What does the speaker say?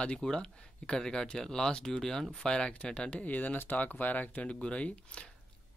అది కూడా ఇక్కడ రికార్డ్ చేయాలి. Loss due to on fire accident అంటే ఏదైనా స్టాక్ ఫైర్ యాక్సిడెంట్కి గురయ్యి.